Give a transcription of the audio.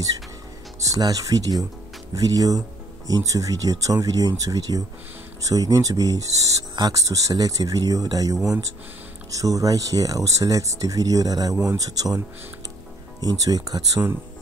Slash video, video into video, turn video into video. So you're going to be asked to select a video that you want. So right here I will select the video that I want to turn into a cartoon.